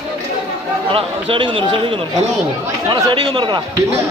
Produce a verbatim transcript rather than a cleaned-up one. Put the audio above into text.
സൈഡിൽ നിന്ന്, സൈഡിൽ നിന്ന്. ഹലോ. മോനെ, സൈഡിൽ നിന്ന് നിർക്കടാ. പിന്നെ.